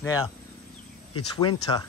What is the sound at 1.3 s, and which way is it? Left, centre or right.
Speech, centre.